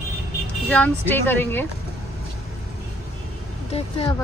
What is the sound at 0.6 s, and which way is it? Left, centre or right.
Speech, centre.